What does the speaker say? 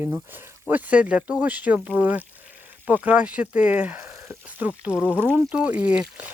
Ось це для того, щоб покращити структуру ґрунту і